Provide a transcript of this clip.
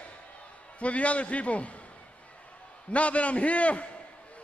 For the other people, now that I'm here,